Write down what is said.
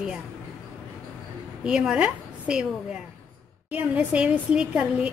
लिया, ये हमारा सेव हो गया। ये हमने सेव इसलिए कर ली।